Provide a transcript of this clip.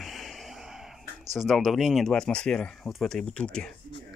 Создал давление 2 атмосферы вот в этой бутылке.